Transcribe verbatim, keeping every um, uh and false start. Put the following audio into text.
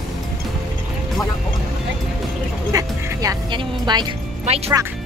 Yeah, yan yung bike. Bike truck.